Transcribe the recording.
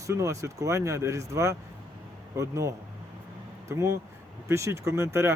Сунула святкування Різдва одного. Тому пишіть в коментарях.